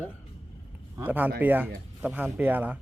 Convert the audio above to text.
สะพานเปีย สะพานเปียเหรอ?